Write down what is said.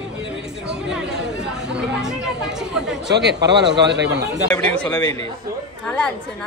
Okay, பரவாயில்ல, ஒருக்கா வந்து ட்ரை பண்ணலாம். இந்த எப்படின்னு சொல்லவே இல்லையே. நல்லா இருந்துச்சு.